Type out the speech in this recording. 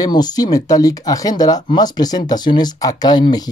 Veremos si Metallica agendará más presentaciones acá en México.